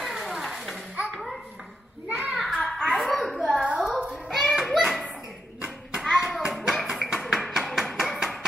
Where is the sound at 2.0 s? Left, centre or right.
Right.